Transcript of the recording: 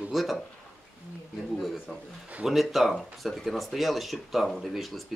Ви були там? Ні, Не були ви там. Вони там все-таки настояли, щоб там вони вийшли з-під.